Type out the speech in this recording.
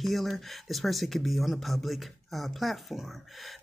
Healer. This person could be on a public platform.